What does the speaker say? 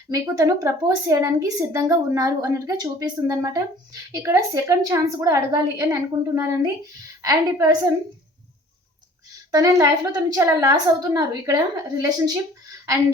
మీకు తను ప్రపోజ్ చేయడానికి సిద్ధంగా ఉన్నారు అన్నట్టుగా చూపిస్తుంది అనమాట. ఇక్కడ సెకండ్ ఛాన్స్ కూడా అడగాలి అని అనుకుంటున్నారండి. అండ్ ఈ పర్సన్ తన లైఫ్లో తను చాలా లాస్ అవుతున్నారు ఇక్కడ రిలేషన్షిప్ అండ్.